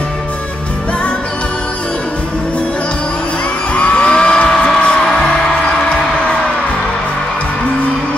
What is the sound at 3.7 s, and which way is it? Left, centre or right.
Music, left.